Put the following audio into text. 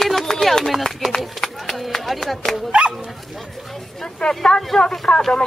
の次は梅之助です。ありがとうございます。そして誕生日カードも。